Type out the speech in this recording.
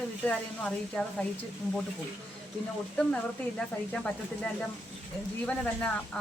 വീട്ടുകാരെയൊന്നും അറിയിക്കാതെ സഹിച്ച് മുമ്പോട്ട് പോയി. പിന്നെ ഒട്ടും നിവൃത്തിയില്ല, സഹിക്കാൻ പറ്റത്തില്ല, എന്റെ ജീവന് തന്നെ.